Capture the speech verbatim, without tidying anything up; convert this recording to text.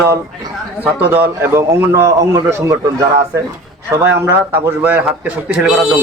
দল, ছাত্র দল এবং অন্য অঙ্গ সংগঠন যারা আছে, সবাই আমরা তাপস ভাইয়ের হাতকে শক্তিশালী করার জন্য।